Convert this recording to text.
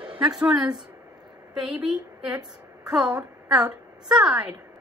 Next one is Baby It's Cold Outside.